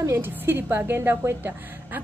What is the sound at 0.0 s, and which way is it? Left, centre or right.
A woman's voice, right.